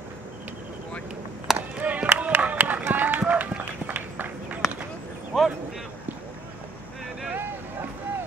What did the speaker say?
What?